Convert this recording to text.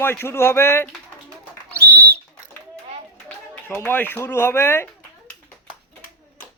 সময় শুরু হবে, সময় শুরু হবে।